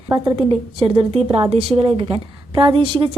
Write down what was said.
പത്രത്തിന്റെ ചെറുതുരുത്തി പ്രാദേശിക ലേഖകൻ പ്രാദേശിക.